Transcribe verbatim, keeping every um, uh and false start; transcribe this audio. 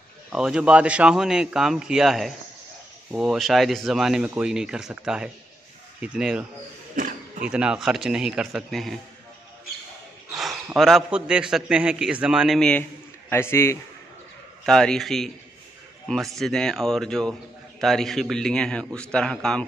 और जो बादशाहों ने काम किया है वो शायद इस ज़माने में कोई नहीं कर सकता है, इतने इतना ख़र्च नहीं कर सकते हैं। और आप ख़ुद देख सकते हैं कि इस ज़माने में ऐसी तारीख़ी मस्जिदें और जो तारीख़ी बिल्डिंगें हैं उस तरह काम।